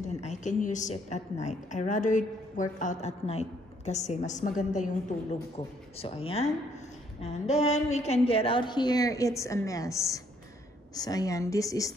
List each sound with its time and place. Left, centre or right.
0.0 s a woman's voice: left